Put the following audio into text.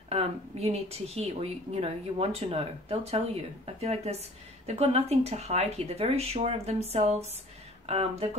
you need to hear or you want to know. They'll tell you. I feel like they've got nothing to hide here. They're very sure of themselves. They've